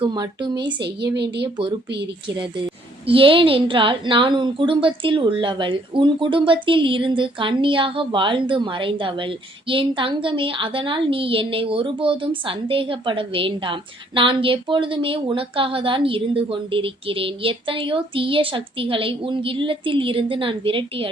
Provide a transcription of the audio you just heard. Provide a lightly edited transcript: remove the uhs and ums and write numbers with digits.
மட்டுமே செய்ய வேண்டிய பொறுப்பு இருக்கிறது. ஏனென்றால் நான் உன் குடும்பத்தில் உள்ளவள். உன் குடும்பத்தில் இருந்து கன்னியாக வாழ்ந்து மறைந்தவள். என் தங்கமே, அதனால் நீ என்னை ஒருபோதும் சந்தேகப்பட வேண்டாம். நான் எப்பொழுதுமே உனக்காக தான் இருந்து கொண்டிருக்கிறேன். எத்தனையோ தீய சக்திகளை உன் இல்லத்தில் இருந்து நான் விரட்டி.